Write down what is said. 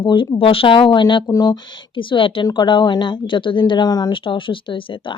বসাও হয় না, কোনো কিছু অ্যাটেন্ড করাও হয় না যতদিন ধরে আমার মানুষটা অসুস্থ হয়েছে। তো।